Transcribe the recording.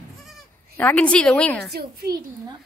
I can see the winger. So pretty.